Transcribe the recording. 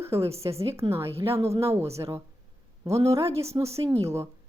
Вихилився з вікна й глянув на озеро. Воно радісно синіло.